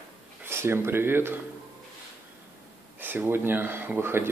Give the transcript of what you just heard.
Всем привет! Сегодня выходил.